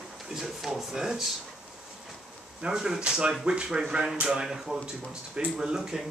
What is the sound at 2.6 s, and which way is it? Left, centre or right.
Speech, centre.